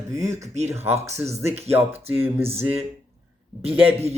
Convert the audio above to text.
Büyük bir haksızlık yaptığımızı bile.